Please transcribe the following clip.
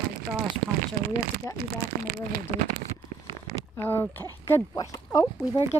My gosh, Pancho, we have to get you back in the river, dude. Okay, good boy. Oh, we better get